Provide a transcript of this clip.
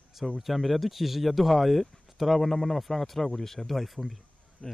So icya mbere yadukije, yaduhaye tutarabonamo n'amafaranga turagurisha, yaduhaye ifumbire.